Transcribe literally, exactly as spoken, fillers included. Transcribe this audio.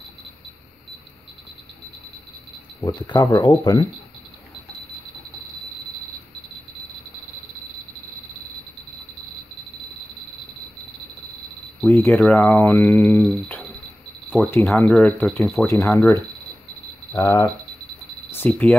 With the cover open, we get around fourteen hundred, thirteen, fourteen hundred uh, C P